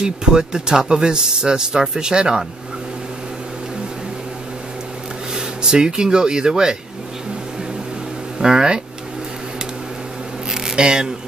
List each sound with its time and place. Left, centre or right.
0.0 s speech: centre
5.3 s speech: centre
8.4 s speech: centre
10.5 s a sound: centre